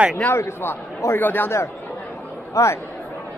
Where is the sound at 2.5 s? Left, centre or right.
Left.